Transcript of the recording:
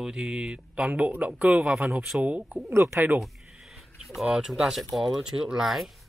Rồi thì toàn bộ động cơ và phần hộp số cũng được thay đổi. Chúng ta sẽ có chế độ lái.